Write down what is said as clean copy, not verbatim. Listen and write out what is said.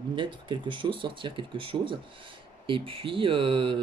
Naître quelque chose, sortir quelque chose. Et puis,